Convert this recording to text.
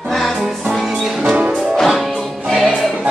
Man is free. I don't care.